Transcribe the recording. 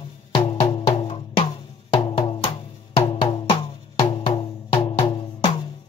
(no speech)